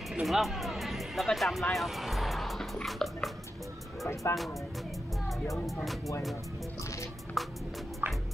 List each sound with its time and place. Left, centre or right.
0.1 s speech: centre
4.1 s speech: left
7.4 s music: centre
8.0 s music: right